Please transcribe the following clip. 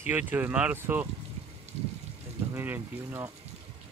18 de marzo del 2021.